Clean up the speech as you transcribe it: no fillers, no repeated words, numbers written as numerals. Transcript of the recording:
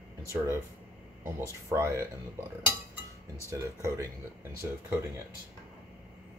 And sort of almost fry it in the butter instead of coating it.